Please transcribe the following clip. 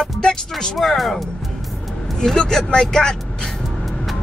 Dexter's World. You look at my cat.